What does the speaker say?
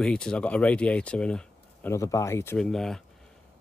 Heaters. I've got a radiator and another bar heater in there.